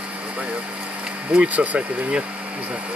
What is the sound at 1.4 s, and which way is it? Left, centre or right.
Speech, right.